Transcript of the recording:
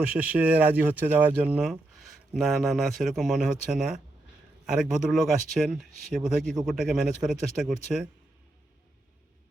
অবশেষে রাজি হচ্ছে যাওয়ার জন্য। না না না, সেরকম মনে হচ্ছে না। আরেক ভদ্রলোক আসছেন, সে বোধহয় কি কুকুরটাকে ম্যানেজ করার চেষ্টা করছে।